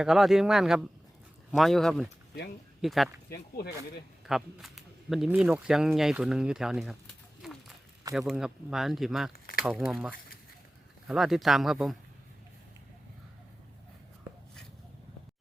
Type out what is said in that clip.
ก็รอทีมงานครับ หมออยู่ครับ เสียง พิกัด เสียงคู่ใส่กันนี่ดิ ครับ มันจะมีนกเสียงใหญ่ตัวหนึ่งอยู่แถวนี้ครับ เดี๋ยวเบิ่งครับว่ามันสิมาเข้าห่วมบ่ ก็รอติดตามครับผม